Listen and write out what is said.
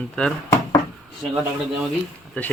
नंतर शेंगा टाकल्या त्यामध्ये. आता.